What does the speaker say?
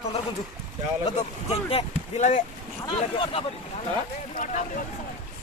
తొందర కొంచెం.